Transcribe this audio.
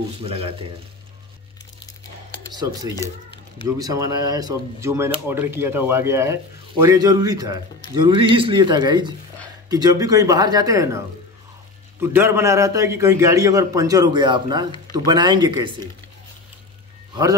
उसमें लगाते हैं। सब सही है, जो भी सामान आया है सब जो मैंने ऑर्डर किया था वो आ गया है। और ये ज़रूरी था, ज़रूरी इसलिए था गाइज कि जब भी कहीं बाहर जाते हैं ना तो डर बना रहता है कि कहीं गाड़ी अगर पंचर हो गया अपना तो बनाएंगे कैसे। हर।